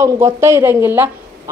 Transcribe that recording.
ಅವ್ನಿಗೆ ಗೊತ್ತೇ ಇರೋಂಗಿಲ್ಲ.